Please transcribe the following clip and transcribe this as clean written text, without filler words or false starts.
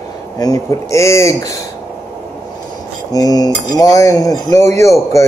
And you put eggs. Mine is no yolk.